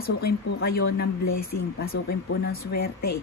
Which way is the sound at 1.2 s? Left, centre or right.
Left.